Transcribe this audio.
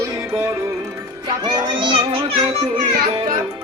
বড় হও না যতই বড়।